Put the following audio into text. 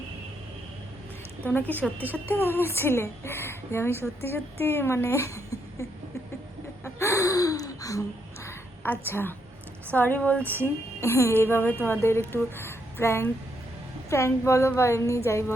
তোমরা কি সত্যি সত্যি ভেবেছিলে যে আমি সত্যি সত্যি মানে, আচ্ছা সরি বলছি, এইভাবে তোমাদের একটু প্র্যাঙ্ক বলো বা এমনি যাই বলো।